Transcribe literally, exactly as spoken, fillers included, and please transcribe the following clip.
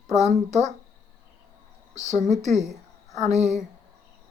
प्रांत समिती आणि.